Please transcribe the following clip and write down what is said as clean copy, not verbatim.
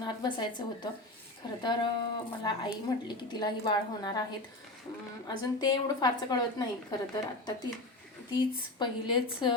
बसायचं होतं. खरं तर मला आई म्हटली की तिलाही बाळ होणार आहेत. अजून ते एवढं फारसं कळत नाही खरं तर. आत्ता तीच पहिलेच.